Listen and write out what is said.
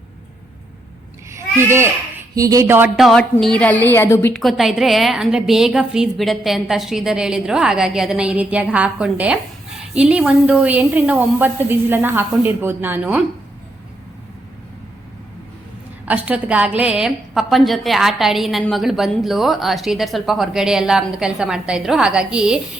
ಹೀಗೆ ಹೀಗೆ dot dot ನೀರಲ್ಲಿ ಅದು ಬಿಟ್ಕೋತಾ ಇದ್ರೆ ಅಂದರೆ ಬೇಗ ಫ್ರೀಸ್ ಬಿಡುತ್ತೆ ಅಂತ ಶ್ರೀಧರ್ ಹೇಳಿದರು. ಹಾಗಾಗಿ ಅದನ್ನು ಈ ರೀತಿಯಾಗಿ ಹಾಕ್ಕೊಂಡೆ. ಇಲ್ಲಿ ಒಂದು 8ರಿಂದ 9 ವಿಸಿಲನ್ನು ಹಾಕೊಂಡಿರ್ಬೋದು ನಾನು. ಅಷ್ಟೊತ್ತಿಗಾಗಲೇ ಪಪ್ಪನ ಜೊತೆ ಆಟ ಆಡಿ ನನ್ನ ಮಗಳು ಬಂದ್ಲು. ಶ್ರೀಧರ್ ಸ್ವಲ್ಪ ಹೊರಗಡೆ ಎಲ್ಲ ಒಂದು ಕೆಲಸ ಮಾಡ್ತಾ ಇದ್ರು. ಹಾಗಾಗಿ.